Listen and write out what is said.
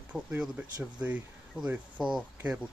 Put the other bits of the other four cable